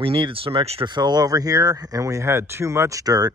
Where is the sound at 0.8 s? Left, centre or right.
Right.